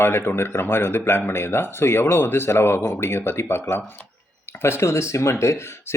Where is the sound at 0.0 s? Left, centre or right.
Left.